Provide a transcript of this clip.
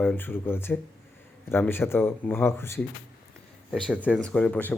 শুরু করেছে। রামিসা তো মহা খুশি, এসে চেঞ্জ করে বসে।